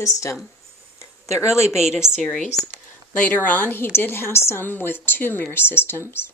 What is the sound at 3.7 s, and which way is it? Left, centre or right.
Speech, left.